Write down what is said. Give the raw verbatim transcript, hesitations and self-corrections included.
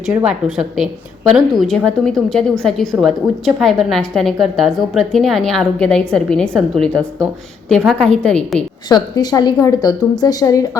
वाटू शकते. परंतु जेव्हा तुम्ही तुमच्या दिवसाची सुरुवात उच्च फायबर नाश्त्याने करता, जो प्रथिने आणि आरोग्यदायी चरबीने संतुलित असतो, तेव्हा काहीतरी शक्तिशाली घडतं. तुमचं शरीर.